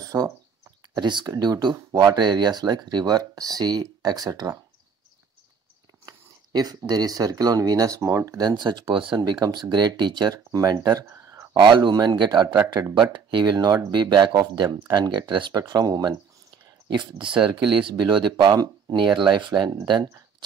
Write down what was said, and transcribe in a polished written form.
Also risk due to water areas like river, sea, etc. If there is circle on Venus Mount, then such person becomes great teacher, mentor. All women get attracted, but he will not be back of them and get respect from women. If the circle is below the palm near lifeline, then